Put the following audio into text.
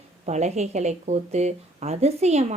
பலகைகளை கோத்து அதிசயமான.